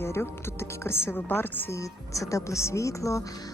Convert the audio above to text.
Тут такі красиві барці, це тепле світло.